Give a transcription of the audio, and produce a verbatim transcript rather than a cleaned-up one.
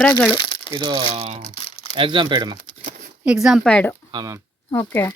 ಗಳು. ಇದು exam pad ma'am. Exam pad. ಹಾಂ ಮ್ಯಾಮ್. ಓಕೆ.